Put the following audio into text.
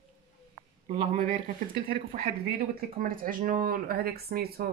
اللهم بارك. كنت قلتها لكم في واحد الفيديو، قلت لكم اللي تعجنوا هذاك سميتو.